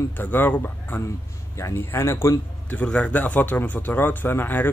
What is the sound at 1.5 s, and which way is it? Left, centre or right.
Speech, left.